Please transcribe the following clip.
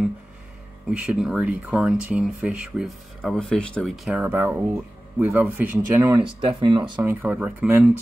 We shouldn't really quarantine fish with other fish that we care about, or with other fish in general, and it's definitely not something I would recommend.